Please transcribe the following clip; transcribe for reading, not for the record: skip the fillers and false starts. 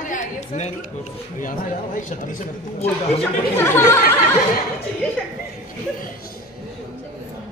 नहीं, यहाँ से यार भाई, शक्ति शक्ति तू बोलता है।